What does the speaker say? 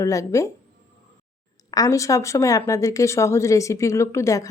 লাগবে। আমি সবসময় আপনাদেরকে সহজ রেসিপিগুলো একটু দেখা।